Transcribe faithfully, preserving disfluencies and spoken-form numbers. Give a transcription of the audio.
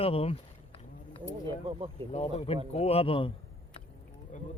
ครับผม โอ้ยบ่บ่ขึ้น รอเบิ่งเพิ่นกู้ครับผม